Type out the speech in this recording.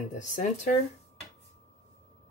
In the center.